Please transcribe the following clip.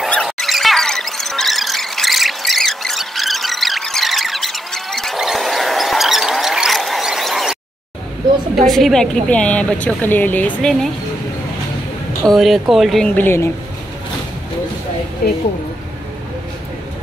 दूसरी बेकरी पे आए हैं बच्चों के लिए लेस लेने और कोल्ड ड्रिंक भी लेने। एक और।